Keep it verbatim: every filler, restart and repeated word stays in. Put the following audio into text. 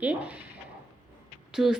చూ.